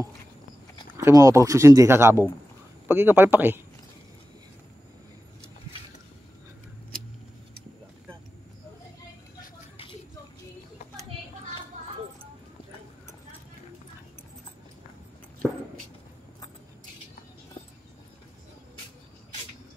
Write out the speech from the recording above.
Kasi mo pag susindi, sasabog. Pag ikaw palpak eh.